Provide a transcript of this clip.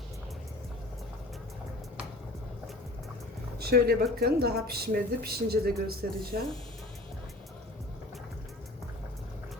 Şöyle bakın, daha pişmedi. Pişince de göstereceğim.